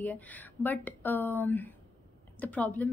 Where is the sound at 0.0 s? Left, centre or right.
Centre.